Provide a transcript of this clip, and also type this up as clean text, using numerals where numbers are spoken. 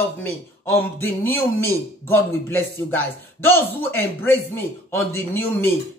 Love me on the new me, God will bless you guys. Those who embrace me on the new me,